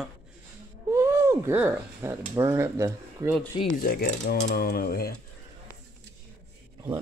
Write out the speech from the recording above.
Woo, girl. About to burn up the grilled cheese I got going on over here. Let